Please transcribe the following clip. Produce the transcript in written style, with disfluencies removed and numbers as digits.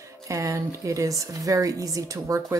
And it is very easy to work with.